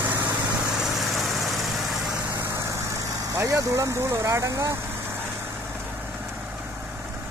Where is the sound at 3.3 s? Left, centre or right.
Right.